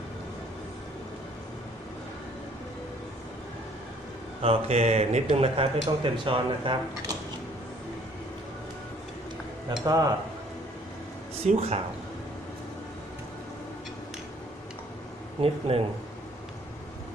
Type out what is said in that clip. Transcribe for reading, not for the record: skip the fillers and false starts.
โอเค นิดนึงนะครับ ไม่ต้องเต็มช้อนนะครับ แล้วก็ ซีอิ๊วขาว นิดหนึ่ง